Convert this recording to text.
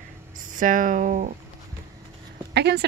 So I consider